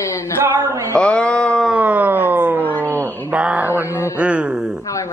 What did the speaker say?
Darwin. Oh, Darwin. How